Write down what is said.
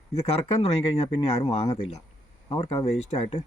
ഇത് കറക്കാൻ തുടങ്ങിക്കഴിഞ്ഞാൽ പിന്നെ ആരും വാങ്ങത്തില്ല. അവർക്ക് ആ വേസ്റ്റായിട്ട്.